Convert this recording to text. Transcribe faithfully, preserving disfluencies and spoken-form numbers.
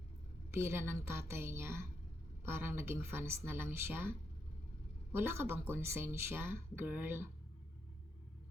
Pila ng tatay niya, parang naging fans na lang siya. Wala ka bang konsensya, girl?